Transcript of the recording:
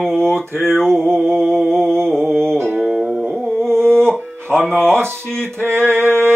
の手を離して。